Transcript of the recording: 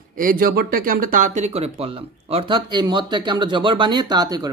এই জবরটাকে আমরা তাড়াতাড়ি করে পড়লাম, অর্থাৎ এই মদটাকে আমরা জবর বানিয়ে তাড়াতাড়ি করে।